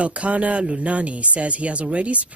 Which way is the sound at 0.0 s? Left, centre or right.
Right.